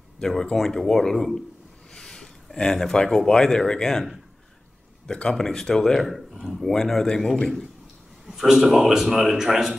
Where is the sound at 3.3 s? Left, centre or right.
Centre.